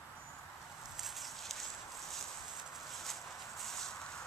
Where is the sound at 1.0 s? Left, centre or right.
Centre.